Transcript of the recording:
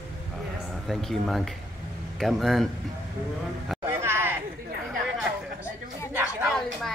Thank you, monk. Cảm ơn.